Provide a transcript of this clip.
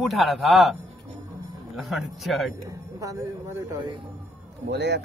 उठा रहा था। चट। मत उठाओ। बोलेगा।